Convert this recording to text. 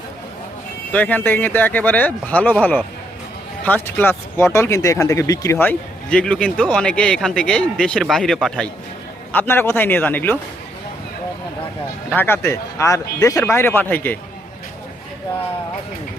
তো এখান থেকে কিন্তু একেবারে ভালো ভালো ফার্স্ট ক্লাস পটল কিন্তু এখান থেকে বিক্রি হয়, যেগুলো কিন্তু অনেকে এখান থেকেই দেশের বাইরে পাঠায়। আপনারা কোথায় নিয়ে যান এগুলো? ঢাকাতে। আর দেশের বাইরে পাঠায় কে?